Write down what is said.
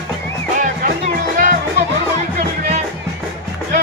கலந்து கொள்வதில் ரொம்ப பெரும் மகிழ்ச்சி அடைகிறேன்.